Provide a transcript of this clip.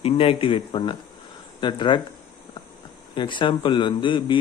Inactivate பண்ண. The drug example வந்து.